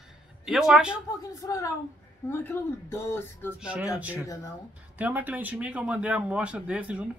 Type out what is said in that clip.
Eu acho. Tem um pouquinho de floral. Não é aquilo doce, doce mel de abelha, não. Tem uma cliente minha que eu mandei a amostra desse junto.